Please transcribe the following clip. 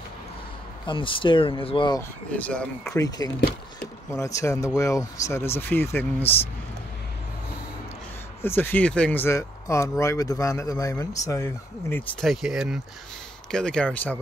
And the steering as well is creaking when I turn the wheel. So there's a few things that aren't right with the van at the moment, so we need to take it in, get the garage to have